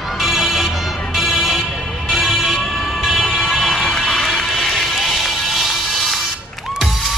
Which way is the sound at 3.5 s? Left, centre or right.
Centre.